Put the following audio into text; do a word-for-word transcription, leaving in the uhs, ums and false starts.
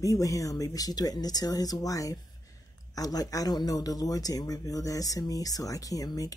Be with him. Maybe she threatened to tell his wife. I like, I don't know. The Lord didn't reveal that to me, so I can't make